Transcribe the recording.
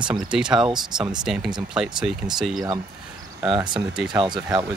Some of the details, some of the stampings and plates, so you can see some of the details of how it was.